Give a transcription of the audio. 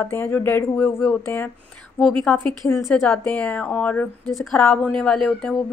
हैं, जो डेड हुए हुए होते हैं वो भी काफ़ी खिल से जाते हैं, और जैसे ख़राब होने वाले होते हैं वो भी।